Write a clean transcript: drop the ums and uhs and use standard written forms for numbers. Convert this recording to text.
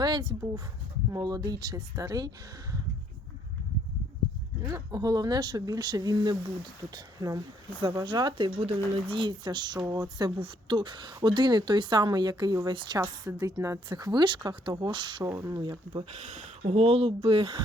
Був, молодий чи старий. Ну, головне, що більше він не буде тут нам заважати. Будемо надіятися, що це був один і той самий, який увесь час сидить на цих вишках, того що, ну, якби, голуби.